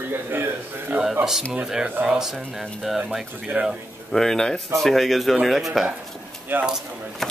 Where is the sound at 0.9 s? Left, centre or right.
Right.